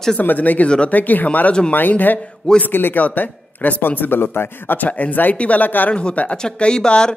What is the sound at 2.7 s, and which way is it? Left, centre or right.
Speech, left.